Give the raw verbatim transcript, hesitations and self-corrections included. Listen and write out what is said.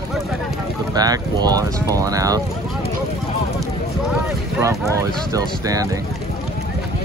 The back wall has fallen out, but the front wall is still standing.